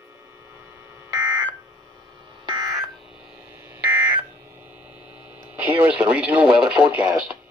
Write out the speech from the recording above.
Here is the regional weather forecast.